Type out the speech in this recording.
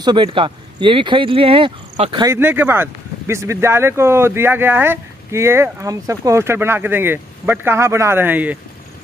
Bed का, ये भी खरीद लिए हैं। और खरीदने के बाद विश्वविद्यालय को दिया गया है कि ये हम सबको हॉस्टल बना के देंगे, बट कहाँ बना रहे हैं ये।